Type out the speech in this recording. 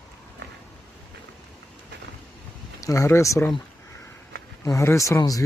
Агресорам.